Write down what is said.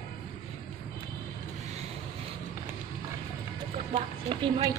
Chúc các bạn xem phim hay.